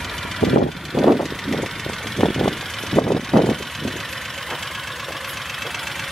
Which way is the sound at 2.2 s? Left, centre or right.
Centre.